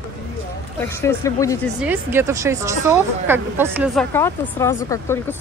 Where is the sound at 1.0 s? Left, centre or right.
Centre.